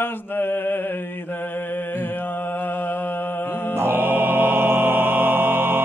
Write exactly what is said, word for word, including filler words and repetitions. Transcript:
De idea.